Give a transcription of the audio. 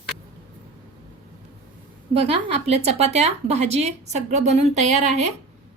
बघा, आपल्या चपात्या, भाजी सगळं बनवून तयार आहे.